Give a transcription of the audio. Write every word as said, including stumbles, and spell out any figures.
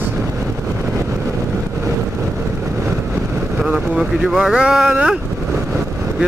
Tá na curva aqui devagar, né? Porque